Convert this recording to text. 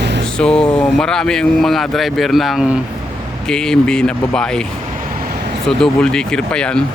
So marami ang mga driver ng KMB na babae. So double decker pa yan.